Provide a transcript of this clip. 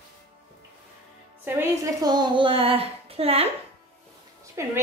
So here's little Clem. She's been